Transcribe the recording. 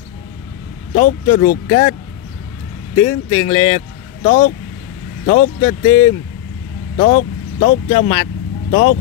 Tốt cho ruột kết, tuyến tiền liệt tốt, tốt cho tim tốt, tốt cho mạch tốt.